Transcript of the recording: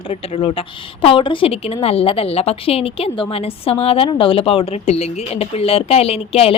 ഇട്ടിട്ടുള്ളൂ കേട്ടോ. പൗഡർ ശരിക്കും നല്ലതല്ല, പക്ഷേ എനിക്കെന്തോ മനസ്സമാധാനം ഉണ്ടാവില്ല പൗഡർ ഇട്ടില്ലെങ്കിൽ. എന്റെ പിള്ളേർക്കായാലും എനിക്കായാലും.